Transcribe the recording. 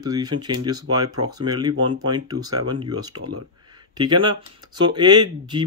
Position changes by approximately 1.27 US dollar. ٹھیک ہے نا؟ سو ایہہ۔